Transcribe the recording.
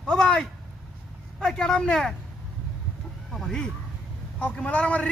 ও ভাই, এই কেডাম নে? বাবা রে, ওকে মেলার আমার।